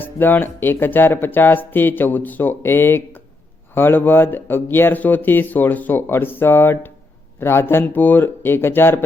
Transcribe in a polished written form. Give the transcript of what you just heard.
Jasdan 1050થી 1401, Halvad 1100થી 1668, Radhanpur 1000.